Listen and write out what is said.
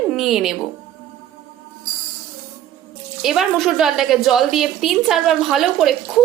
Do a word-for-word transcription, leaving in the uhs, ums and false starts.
নিয়ে নেব। এবার মুসুর ডালটাকে জল দিয়ে তিন চারবার ভালো করে খুব।